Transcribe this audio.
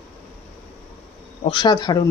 অসাধারণ।